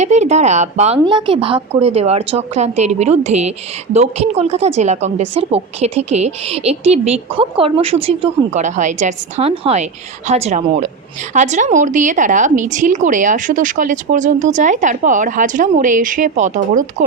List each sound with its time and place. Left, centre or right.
0.0 s a woman's voice: right